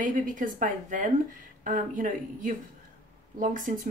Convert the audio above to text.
Maybe because by then, you've long since